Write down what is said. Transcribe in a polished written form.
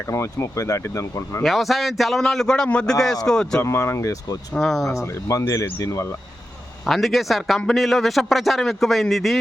ఎకరం వచ్చి 30 దాటిద్ది అనుకుంటున్నాను. వ్యవసాయం తెలవనాళ్ళు కూడా మొద్దుగా వేసుకోవచ్చు, బ్రహ్మాండంగా వేసుకోవచ్చు, అసలు ఇబ్బంది లేదు దీనివల్ల. అందుకే సార్ కంపెనీలో విష ప్రచారం ఎక్కువైంది. ఇది.